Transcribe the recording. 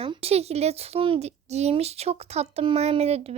Bu şekilde tulum giymiş çok tatlı My Melody.